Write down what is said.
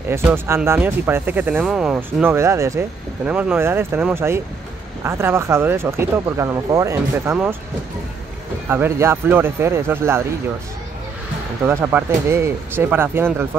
Esos andamios y parece que tenemos novedades, ¿eh? Tenemos novedades, tenemos ahí a trabajadores, ojito, porque a lo mejor empezamos a ver ya florecer esos ladrillos en toda esa parte de separación entre el